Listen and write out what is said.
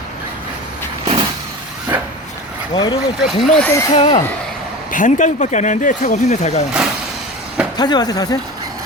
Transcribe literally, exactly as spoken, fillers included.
와, 여러분, 저 백만 원짜리 차 반 가격밖에 안 하는데 차가 엄청나게 잘 가요. 자세 와세요, 자세.